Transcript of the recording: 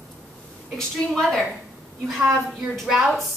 Extreme weather. You have your droughts.